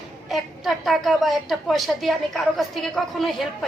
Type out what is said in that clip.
একটা টাকা বা একটা পয়সা দিয়ে আমি কারো কাছ থেকে কখনো হেল্প পাই।